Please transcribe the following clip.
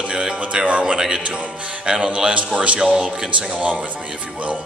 What they are when I get to them. And on the last chorus, y'all can sing along with me if you will.